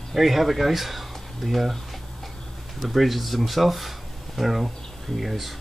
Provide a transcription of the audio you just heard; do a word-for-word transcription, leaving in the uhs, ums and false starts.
There you have it, guys. The, uh, the bridges themselves. I don't know if you guys